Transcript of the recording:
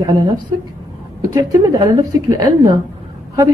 على نفسك وتعتمد على نفسك، لأن هذه.